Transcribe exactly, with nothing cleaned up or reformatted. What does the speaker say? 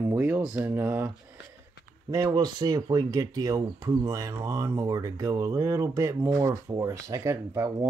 Wheels, and uh, man, we'll see if we can get the old Poulan lawnmower to go a little bit more for us. I got about one.